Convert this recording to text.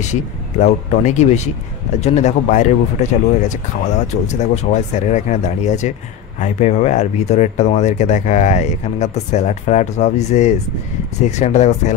বেশি, ক্রাউডটা অনেকই বেশি, তার জন্য দেখো বাইরের বুফেটা চালু হয়ে গেছে, খাওয়া দাওয়া চলছে। দেখো সবাই স্যারেরা এখানে দাঁড়িয়ে আছে হাই ফাই ভাবে। আর ভিতরেরটা তোমাদেরকে দেখায়, এখানকার তো স্যালাড ফ্যালাড সবই শেষ। সেকশনটা দেখো।